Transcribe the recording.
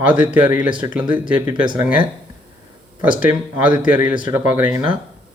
Aditya real எஸ்டேட்லேருந்து JP பேசுகிறேங்க. First time Aditya real எஸ்டேட்டை பார்க்குறீங்கன்னா